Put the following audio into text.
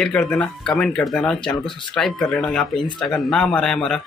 Share कर देना, comment कर देना, चैनल को सब्सक्राइब कर लेना। यहाँ पे इंस्टा का नाम आ रहा है हमारा।